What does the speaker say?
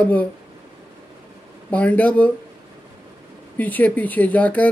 अब पांडव पीछे पीछे जाकर।